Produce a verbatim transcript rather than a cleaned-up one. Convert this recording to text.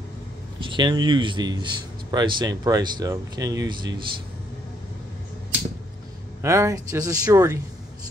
You can use these. It's probably the same price though. You can use these. All right, just a shorty.